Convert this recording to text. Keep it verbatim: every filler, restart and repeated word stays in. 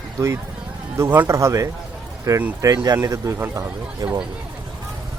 দুই দু ঘন্টার হবে ট্রেন ট্রেন জার্নিতে দুই ঘন্টা হবে এবং।